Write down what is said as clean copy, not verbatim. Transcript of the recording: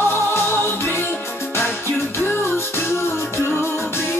Hold me like you used to do.